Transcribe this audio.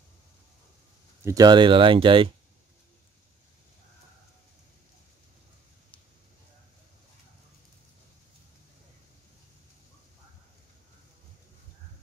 Đi chơi đi là đây anh chị.